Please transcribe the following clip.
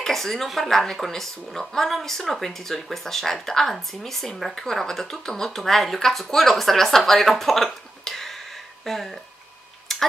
Ha chiesto di non parlarne con nessuno, ma non mi sono pentito di questa scelta, anzi mi sembra che ora vada tutto molto meglio. Cazzo, quello che serve a salvare il rapporto.